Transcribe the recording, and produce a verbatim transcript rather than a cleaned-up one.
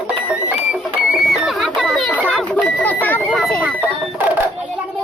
সাপ ঘুরছে।